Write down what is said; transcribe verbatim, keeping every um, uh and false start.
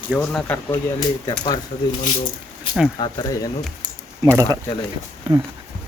ದೇವ್ರನ್ನ ಕರ್ಕೋಗಿ ಅಲ್ಲಿ ತೆಪ್ಪ ಹರ್ಸೋದು ಇನ್ನೊಂದು ಹಾಂ. ಆ ಥರ ಏನು ಮಾಡಲ್ಲ. ಮಾಡ್ತಿಲ್ಲ ಈಗ. ಹಾಂ.